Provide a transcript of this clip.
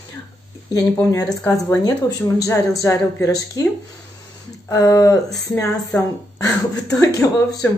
Я не помню, я рассказывала, нет. В общем, он жарил, жарил пирожки с мясом. В итоге, в общем,